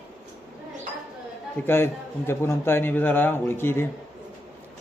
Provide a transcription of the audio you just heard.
ते काय तुमच्या पूनमताईने बी जरा आंघोळ केली.